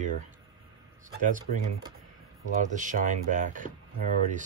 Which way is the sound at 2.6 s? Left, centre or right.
Right.